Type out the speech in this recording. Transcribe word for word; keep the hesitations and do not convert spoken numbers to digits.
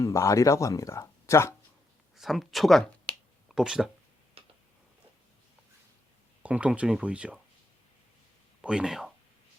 말이라고 합니다. 자, 삼 초간 봅시다. 공통점이 보이죠? 보이네요.